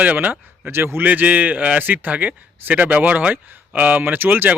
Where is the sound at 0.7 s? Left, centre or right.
Right.